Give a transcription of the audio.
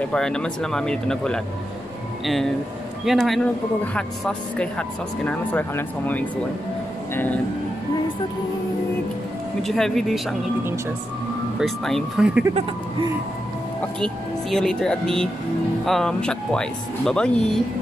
Para naman sila mami dito naghulat. And yan, nakain na po ko hot sauce kay hot sauce kay naman sila kalang sa mga igsuon. And nice the cake. Medyo heavy din siya ang 18 inches. First time. Okay, see you later at the Shot Boys. Bye-bye!